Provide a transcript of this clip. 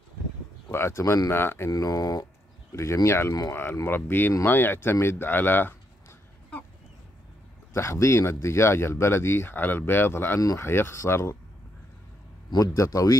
وأتمنى أنه لجميع المربين ما يعتمد على تحضين الدجاج البلدي على البيض، لأنه حيخسر مدة طويلة.